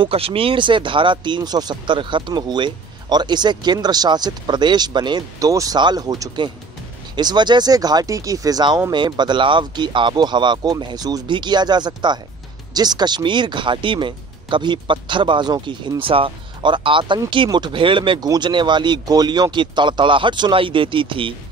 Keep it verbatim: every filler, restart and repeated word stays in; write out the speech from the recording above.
कश्मीर से धारा तीन सौ सत्तर खत्म हुए और इसे केंद्र शासित प्रदेश बने दो साल हो चुके हैं। इस वजह से घाटी की फिजाओं में बदलाव की आबो हवा को महसूस भी किया जा सकता है। जिस कश्मीर घाटी में कभी पत्थरबाजों की हिंसा और आतंकी मुठभेड़ में गूंजने वाली गोलियों की तड़तड़ाहट सुनाई देती थी,